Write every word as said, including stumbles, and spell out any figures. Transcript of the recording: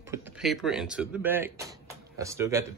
Put the paper into the back. I still got the